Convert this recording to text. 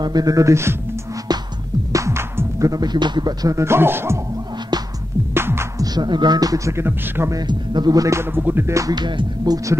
I'm in this. Gonna make you rock it back, turn and twist. Certain guy, they be checking up, come here. Love it when they gonna go to the dairy, yeah. Move to